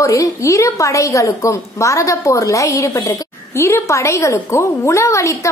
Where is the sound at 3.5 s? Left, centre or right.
Left.